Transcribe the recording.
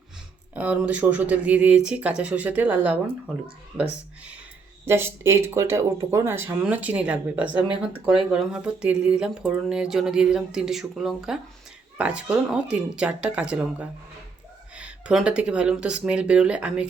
ওর মধ্যে সরষে তেল দিয়ে দিয়েছি, কাঁচা সরষে তেল আর লবণ হলুদ, বাস। জাস্ট এই কয়টা উপকরণ আর সামান্য চিনি লাগবে, বাস। আমি এখন কড়াই গরম হওয়ার পর তেল দিয়ে দিলাম। ফোড়নের জন্য দিয়ে দিলাম 3টে শুকনো লঙ্কা, 5 ফোড়ন ও 3-4টা কাঁচা লঙ্কা। ফোড়নটা থেকে ভালো মতো স্মেল বেরোলে আমি।